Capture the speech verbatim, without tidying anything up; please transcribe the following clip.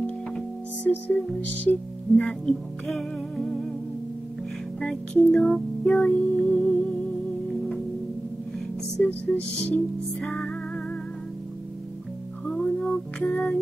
すず虫泣いて秋の宵涼しさほのか。